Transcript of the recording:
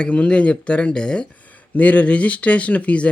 ముందు ఏం చెప్తారంటే, మీరు రిజిస్ట్రేషన్ ఫీజు.